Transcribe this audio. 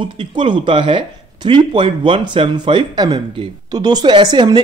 Equal होता है 3.175 mm के। तो दोस्तों ऐसे हमने